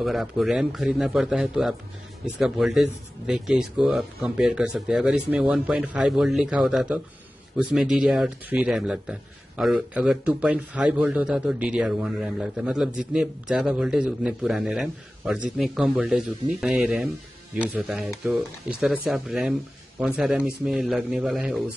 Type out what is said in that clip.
अगर आपको रैम खरीदना पड़ता है तो आप इसका वोल्टेज देख के इसको आप कंपेयर कर सकते हैं। अगर इसमें 1.5 वोल्ट लिखा होता तो उसमें DDR3 RAM लगता है, और अगर 2.5 वोल्ट होता तो DDR1 RAM लगता है। मतलब जितने ज़्यादा वोल्टेज उतने पुराने रैम और जितने कम वोल्टेज उतनी नए रैम यूज होता है। तो इस तरह से आप रैम कौन सा रैम इसमें लगने वाला है उस।